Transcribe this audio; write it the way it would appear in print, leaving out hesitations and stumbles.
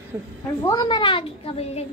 और वो हमारा आगे का बिल्डिंग।